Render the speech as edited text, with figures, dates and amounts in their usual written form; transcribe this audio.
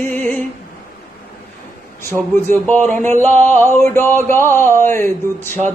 সবুজ বরণ লাউ ডগায় দুধ।